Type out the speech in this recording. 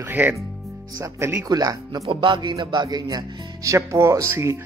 Sa pelikula, no po, bagay na bagay niya. Siya po si